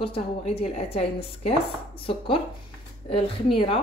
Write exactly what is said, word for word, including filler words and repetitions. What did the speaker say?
حتى هو غير ديال اتاي نص كاس سكر، الخميره.